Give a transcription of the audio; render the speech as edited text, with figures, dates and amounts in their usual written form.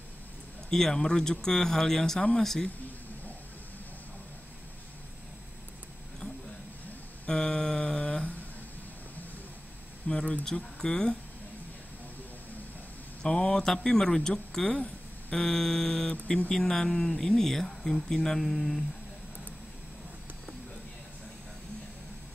Iya, merujuk ke hal yang sama sih. Eh, merujuk ke Oh, tapi merujuk ke pimpinan ini ya, pimpinan.